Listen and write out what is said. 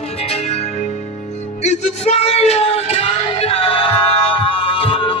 It's the fire come down.